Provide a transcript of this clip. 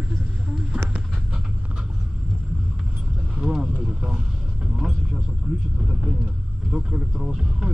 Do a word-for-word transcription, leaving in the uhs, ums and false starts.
Открываем дверь, там у нас сейчас отключат отопление. Только электровоз приходит.